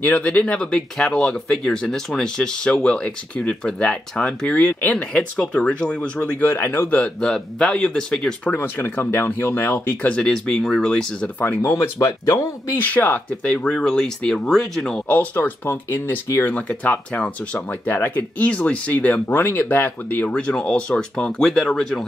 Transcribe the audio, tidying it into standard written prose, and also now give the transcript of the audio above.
You know, they didn't have a big catalog of figures, and this one is just so well executed for that time period. And the head sculpt originally was really good. I know the value of this figure is pretty much going to come downhill now because it is being re-released as a Defining Moments, but don't be shocked if they re-release the original All-Stars Punk in this gear in like a Top Talents or something like that. I could easily see them running it back with the original All-Stars Punk with that original